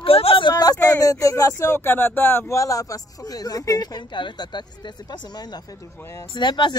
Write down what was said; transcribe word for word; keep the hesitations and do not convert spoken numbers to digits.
Comment se passe ton intégration au Canada? Voilà, parce qu'il faut que les gens comprennent qu'avec Tata Christelle, c'est pas seulement une affaire de voyage. Ce n'est pas.